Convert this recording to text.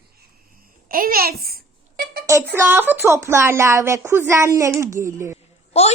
Evet. Etrafı toplarlar ve kuzenleri gelir.